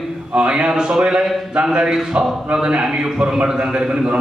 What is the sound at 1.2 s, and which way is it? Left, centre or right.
Speech, centre.